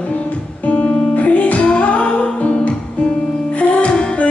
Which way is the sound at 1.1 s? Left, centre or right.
Left.